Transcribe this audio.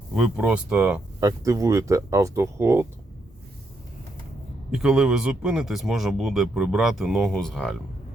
Ви просто активуєте auto hold, і коли ви зупинитесь, можна буде прибрати ногу з гальм.